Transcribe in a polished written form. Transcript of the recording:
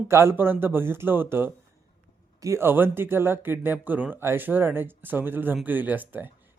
कालपर्यंत बघितलं होतं की अवंतिकाला किडनॅप करून ऐश्वर्याने सौमित्राला धमकी दिली असते.